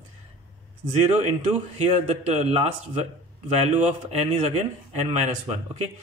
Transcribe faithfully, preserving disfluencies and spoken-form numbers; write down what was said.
zero into here that uh, last value of n is again n minus one. Okay.